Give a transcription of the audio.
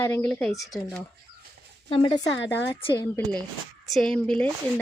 ആരെങ്കിലും കഴിച്ചിട്ടുണ്ടോ? നമ്മുടെ സാധാ ചേമ്പില്ലേ, ചേമ്പിൽ.